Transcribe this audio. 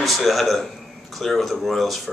Obviously, I had to clear with the Royals.